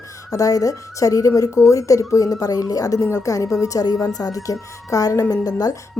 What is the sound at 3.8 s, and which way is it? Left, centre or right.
A woman's voice, left.